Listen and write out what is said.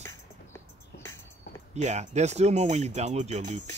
Yeah, there's still more when you download your loot.